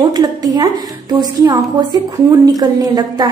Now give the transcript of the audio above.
चोट लगती है तो उसकी आंखों से खून निकलने लगता।